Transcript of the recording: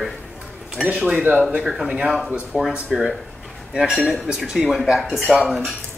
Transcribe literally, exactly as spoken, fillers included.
Initially, the liquor coming out was poor in spirit, and actually Mister T went back to Scotland.